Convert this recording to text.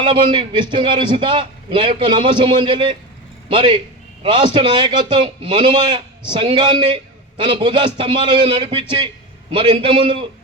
మంది విష్ణు గారి సుధా నా యొక్క నమస్సుమాంజలి. మరి రాష్ట్ర నాయకత్వం మనుమ సంఘాన్ని తన భుజ స్తంభాల మీద నడిపించి మరి ఇంతకుముందు